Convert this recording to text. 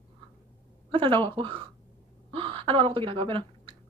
Natatawa ko. Ano-ano ko ito ginagawa, pero.